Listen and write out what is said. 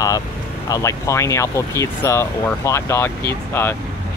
Like pineapple pizza or hot dog pizza.